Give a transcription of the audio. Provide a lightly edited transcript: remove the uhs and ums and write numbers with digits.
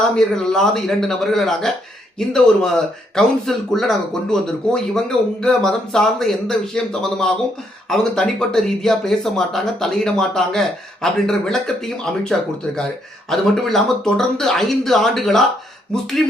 இஸ்லாமியர்கள் அல்லாத 2 நபர்களை நாங்கள் இந்த ஒரு கவுன்சிலுக்குள்ள நாங்கள் கொண்டு வந்திருக்கோம். இவங்க உங்க மதம் சார்ந்த எந்த விஷயம் சம்பந்தமாகவும் அவங்க தனிப்பட்ட ரீதியாக பேச மாட்டாங்க, தலையிட மாட்டாங்க அப்படின்ற விளக்கத்தையும் அமித்ஷா கொடுத்திருக்காரு. அது மட்டும் இல்லாமல் தொடர்ந்து 5 ஆண்டுகளா முஸ்லிம்